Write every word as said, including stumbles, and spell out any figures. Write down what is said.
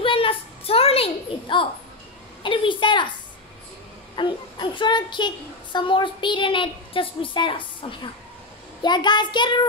When us turning it off and it reset us. I'm, I'm trying to kick some more speed and it just reset us somehow. Yeah, guys, get it.